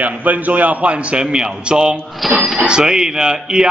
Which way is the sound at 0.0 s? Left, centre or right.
Right.